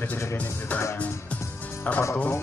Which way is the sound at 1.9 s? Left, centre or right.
Left.